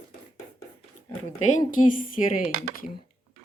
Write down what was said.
Руденький з сіреньким.